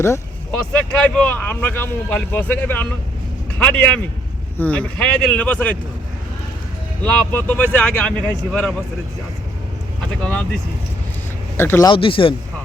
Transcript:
বসে খাইবো আমরা কামু, বসে খাইবো আমরা খাড়ি আমি। আমি খাইয়া দিলে না বসে খাইতো। লাভ প্রথম হয়েছে আগে আমি খাইছি, বারা বছরে দিছি। আচ্ছা, আচ্ছা, লাভ দিছি। একটা লাউ দিছেন? হ্যাঁ।